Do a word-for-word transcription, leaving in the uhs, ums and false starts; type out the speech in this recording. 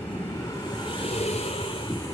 (no speech)